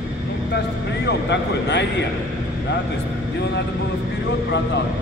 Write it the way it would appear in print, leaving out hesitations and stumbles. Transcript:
Ну, потому что прием такой наверх, да, то есть его надо было вперед проталкивать.